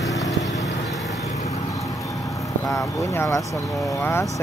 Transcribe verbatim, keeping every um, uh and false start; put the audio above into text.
Lampu nyala semua.